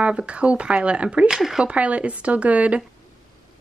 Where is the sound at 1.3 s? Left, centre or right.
Centre.